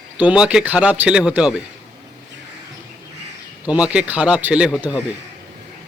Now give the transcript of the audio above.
তোমাকে খারাপ ছেলে হতে হবে, তোমাকে খারাপ ছেলে হতে হবে।